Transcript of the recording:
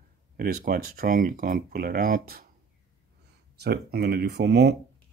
It is quite strong, you can't pull it out. So I'm going to do 4 more.